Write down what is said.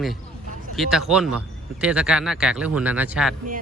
นี่ผีตาโขนบ่เทศกาลหน้ากากและหุ่นนานาชาติ